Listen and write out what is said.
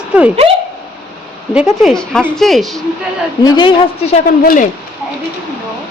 তুই দেখেছিস, হাসছিস, নিজেই হাসছিস এখন বলে। I didn't know.